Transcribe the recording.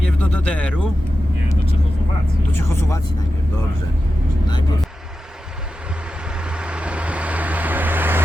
Najpierw do DDR-u, Nie, do Czechosłowacji. Do Czechosłowacji najpierw, dobrze. Najpierw.